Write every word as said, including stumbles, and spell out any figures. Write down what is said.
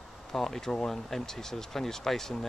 Partly drawn and empty, so there's plenty of space in there.